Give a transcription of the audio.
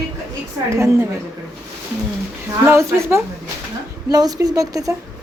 एक साडी होती खण नव्हे. माझ्याकडे. ह्या ब्लाऊज पीस बघ. pattern मध्ये. हा? ब्लाऊज पीस बघ त्याचा.